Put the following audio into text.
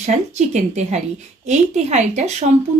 Chicken তেহারি। এই তেহারিটা সম্পূর্ণ।